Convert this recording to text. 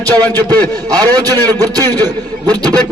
అని చెప్పి ఆ రోజు నేను గుర్తు.